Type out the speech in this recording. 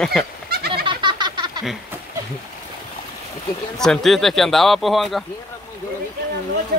¿Sentiste que andaba, pues, Juanca? Sí, Ramón, yo lo vi que la noche.